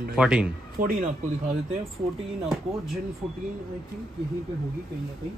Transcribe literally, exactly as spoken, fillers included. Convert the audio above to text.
Fourteen. Fourteen आपको दिखा देते हैं। फोर्टीन आपको जिन fourteen I think यहीं पे होगी कहीं ना कहीं।